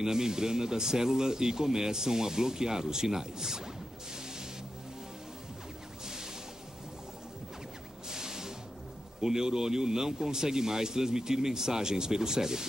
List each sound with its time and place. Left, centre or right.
0.0 s speech: centre
8.1 s music: centre
9.2 s speech: centre